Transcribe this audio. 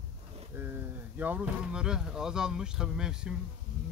Yavru durumları azalmış. Tabii mevsim.